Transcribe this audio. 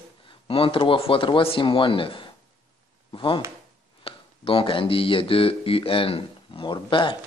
Moins 3 fois 3, c'est moins 9. مفهوم؟ Donc عندي هي 2 u n مربع.